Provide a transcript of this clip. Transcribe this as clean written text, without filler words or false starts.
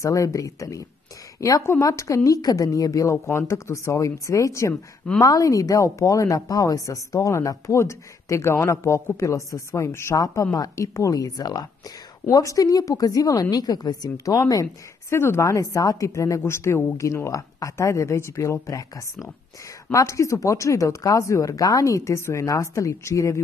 Je Britaniji. Iako mačka nikada nije bila u kontaktu sa ovim cvećem, maleni deo polena pao je sa stola na pod, te ga ona pokupila sa svojim šapama i polizala. Uopšte nije pokazivala nikakve simptome sve do 12 sati pre nego što je uginula, a tada je već bilo prekasno. Mački su počeli da otkazuju organi, te su joj nastali čirevi.